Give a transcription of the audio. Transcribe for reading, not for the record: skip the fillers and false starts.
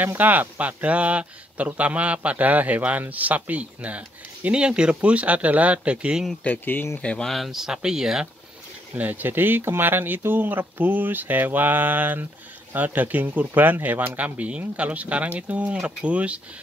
PMK terutama pada hewan sapi. Nah, ini yang direbus adalah daging-daging hewan sapi ya. Nah, jadi kemarin itu ngerebus hewan daging kurban hewan kambing. Kalau sekarang itu ngerebus